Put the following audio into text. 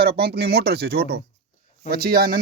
પંપની મોટર છે જોટો. પછી આ.